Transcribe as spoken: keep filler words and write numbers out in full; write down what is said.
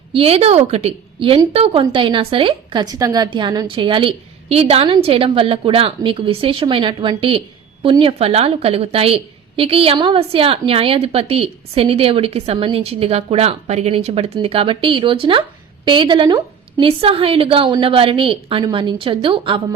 ఏదో ఒకటి ఎంతో కొంత అయినా సరే ఖచ్చితంగా ధ్యానం చేయాలి. ఈ దానం చేయడం వల్ల కూడా మీకు విశేషమైనటువంటి పుణ్య ఫలాలు కలుగుతాయి. ఇక ఈ అమావాస్య న్యాయాధిపతి శనిదేవుడికి సంబంధించిందిగా కూడా పరిగణించబడుతుంది. కాబట్టి ఈ రోజున పేదలను, నిస్సహాయులుగా ఉన్నవారిని అనుమానించొద్దు, అవమానించొద్దు.